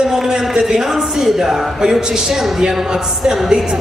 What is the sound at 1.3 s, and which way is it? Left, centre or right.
Speech, centre.